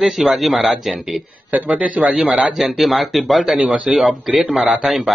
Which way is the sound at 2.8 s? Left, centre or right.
Centre.